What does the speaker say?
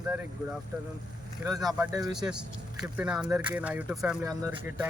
అందరికి good afternoon. ఈరోజు నా బర్త్డే విషెస్ చెప్పిన అందరికీ, నా యూట్యూబ్ ఫ్యామిలీ అందరికీ.